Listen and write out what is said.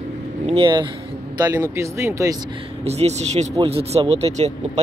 Мне дали, ну, пизды, то есть здесь еще используются вот эти, ну,